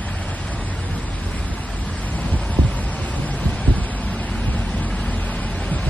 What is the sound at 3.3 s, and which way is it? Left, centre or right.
Heart sounds, left.